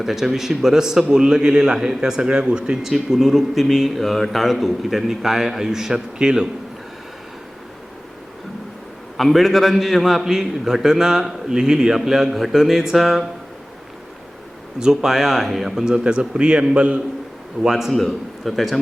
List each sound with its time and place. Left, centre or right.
0.0 s a man's voice: centre
2.8 s speech: centre
9.1 s a man's voice: centre
14.8 s a man's voice: centre
15.8 s a man's voice: centre
17.6 s a man's voice: centre
17.9 s speech: centre